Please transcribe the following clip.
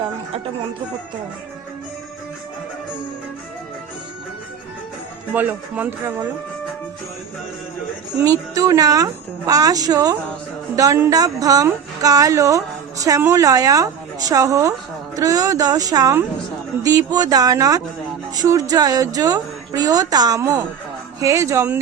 একটা মন্ত্র পড়তে হবে। বলো মন্ত্রটা বলো। মৃত্যুনা পাশ দণ্ডাভ্যাম কালো শ্যামলয়া সহ ত্রয়োদশাম দীপদানাৎ সূর্যয়জ প্রিয়তাম। হে যম।